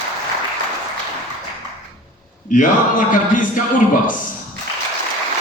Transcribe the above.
Joanna Karpińska-Urbas.